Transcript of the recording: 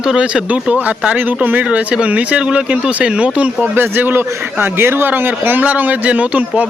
তো রয়েছে দুটো, আর তারই দুটো মিড রয়েছে এবং নিচেরগুলো কিন্তু সেই নতুন পপ বেস, যেগুলো গেরুয়া রঙের কমলা রঙের যে নতুন পপ।